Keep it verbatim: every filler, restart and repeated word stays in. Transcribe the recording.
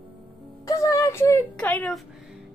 Because I actually kind of